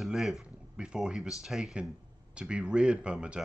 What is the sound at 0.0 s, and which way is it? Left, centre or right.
Speech, centre.